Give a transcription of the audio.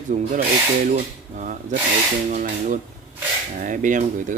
Dùng rất là ok luôn. Đó, rất là ok, ngon lành luôn. Đấy, bên em gửi tới.